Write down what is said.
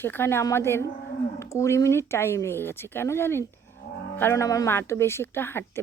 সেখানে আমাদের 20 minute time লেগে গেছে। কেন জানেন? কারণ আমার মা তো বেশি একটা হাঁটতে।